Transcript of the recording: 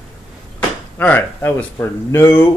Alright, that was for no